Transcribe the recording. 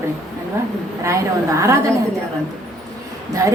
ಅಲ್ವಾ? ರಾಯರ ಒಂದು ಆರಾಧನೆ ಹತ್ತಿರ ಬಂತು. ಧೈರ್ಯ.